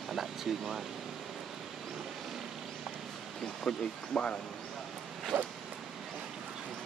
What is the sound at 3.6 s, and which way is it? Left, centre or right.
Speech, centre.